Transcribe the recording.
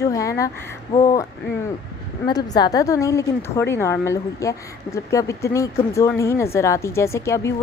जो है ना वो मतलब ज़्यादा तो नहीं लेकिन थोड़ी नॉर्मल हुई है, मतलब कि अब इतनी कमज़ोर नहीं नज़र आती जैसे कि अभी वो।